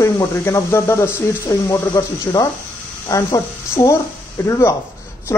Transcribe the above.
Sowing motor, you can observe that the seed sowing motor got switched on, and for 4 it will be off. So